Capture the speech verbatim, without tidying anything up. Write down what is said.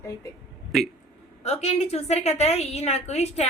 అయితే ఓకే అండి, చూసారు కదా, ఈ నాకు ఈ స్టాండ్.